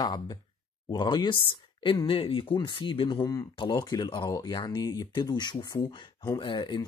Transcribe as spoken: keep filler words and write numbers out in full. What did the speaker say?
والرئيس ان يكون في بينهم تلاقي للآراء، يعني يبتدوا يشوفوا هم آه.